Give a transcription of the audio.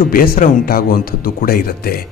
ಬೇಸರ ಉಂಟಾಗುವಂಥದ್ದು ಕೂಡ ಇರುತ್ತೆ.